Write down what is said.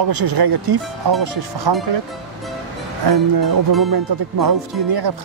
Alles is relatief, alles is vergankelijk. En op het moment dat ik mijn hoofd hier neer heb